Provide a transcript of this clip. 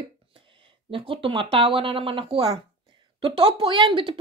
Naku, tumatawa na naman ako ah. Totoo po yan, beautiful.